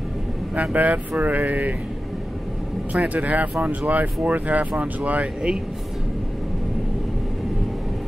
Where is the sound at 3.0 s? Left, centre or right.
Right.